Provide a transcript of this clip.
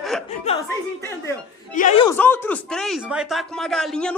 Não, vocês entenderam. E aí os outros três vai estar com uma galinha no